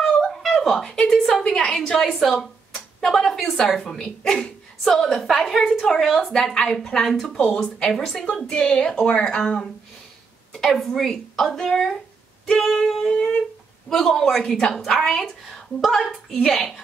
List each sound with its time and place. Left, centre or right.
0.2 s a sound: centre
0.9 s a woman's voice: centre
13.1 s humming: centre
13.8 s a woman's voice: centre